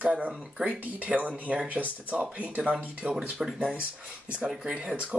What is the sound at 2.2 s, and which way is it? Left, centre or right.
Speech, right.